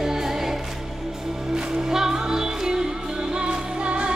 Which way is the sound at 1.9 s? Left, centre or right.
Centre.